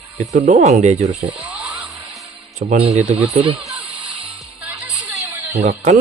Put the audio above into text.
Itu doang dia jurusnya. Cuman gitu-gitu deh. Nggak kena.